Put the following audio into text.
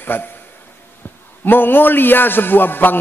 Hebat. Mongolia sebuah bangsa.